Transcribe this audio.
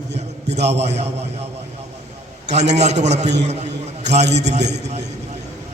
പിതാവായ കാഞ്ഞങ്ങാട്ട് വളപ്പിൽ ഖാലിദിന്റെ.